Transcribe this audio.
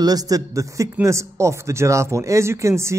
Listed the thickness of the giraffe bone. As you can see,